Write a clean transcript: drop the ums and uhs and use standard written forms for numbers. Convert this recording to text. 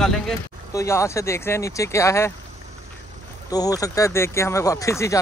निकालेंगे। तो यहाँ से देख रहे हैं नीचे क्या है, तो हो सकता है देख के हमें वापस ही जाना।